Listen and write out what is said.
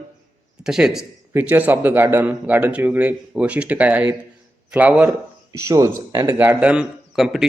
तसेच features of the garden, गार्डनचे वेगळे वैशिष्ट्य काय आहेत, flower shows and garden competition.